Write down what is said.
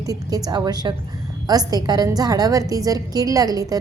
तितकेच आवश्यक असते, कारण झाडावरती जर कीड लागली तर.